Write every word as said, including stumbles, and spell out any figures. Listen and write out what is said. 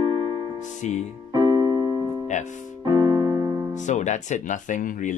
C, F. So that's it, nothing really.